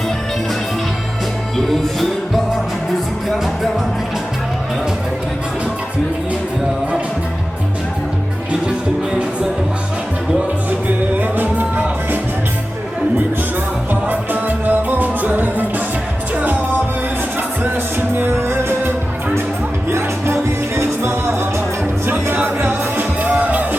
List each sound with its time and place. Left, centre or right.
1.5 s music: centre
10.8 s music: right
14.1 s music: right
18.2 s music: right
22.0 s music: right